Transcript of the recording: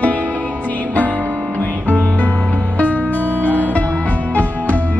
ที่มันไม่มี อะไร